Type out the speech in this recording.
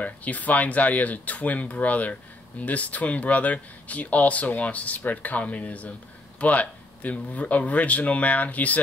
He finds out he has a twin brother, and this twin brother, he also wants to spread communism. But the original man, he said,